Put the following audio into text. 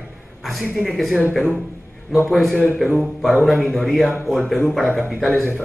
Así tiene que ser el Perú. No puede ser el Perú para una minoría o el Perú para capitales extranjeros.